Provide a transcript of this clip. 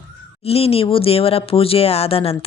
ಇಲ್ಲಿ ನೀವು ದೇವರ ಪೂಜೆ ಆದ ನಂತರ.